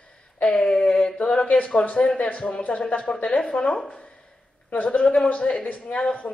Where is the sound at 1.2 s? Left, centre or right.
Left.